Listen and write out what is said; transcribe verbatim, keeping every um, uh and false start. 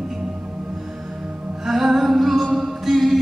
And looked.